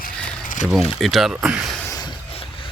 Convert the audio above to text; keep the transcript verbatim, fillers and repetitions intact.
এবং এটার।